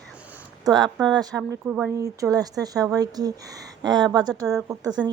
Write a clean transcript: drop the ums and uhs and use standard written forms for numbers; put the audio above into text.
তো আপনারা সামনে কুরবানি ঈদ চলে আসতে, সবাই কি বাজার টাজার করতেছেন?